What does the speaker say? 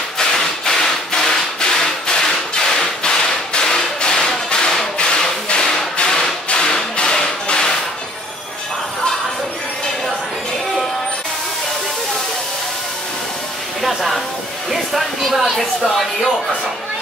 皆さん、ウエスタンリバー鉄道にようこそ。